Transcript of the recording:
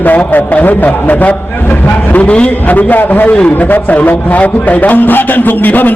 น้องออกไปให้หมดนะครับ ทีนี้อนุญาตให้นะครับใส่รองเท้าขึ้นไปได้ องค์พระท่านคงมีพระ